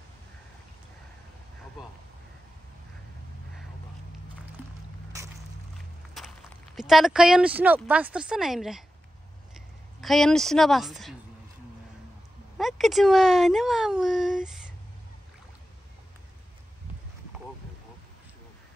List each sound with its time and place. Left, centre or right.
6.1 s speech: centre
9.9 s speech: centre
12.5 s speech: centre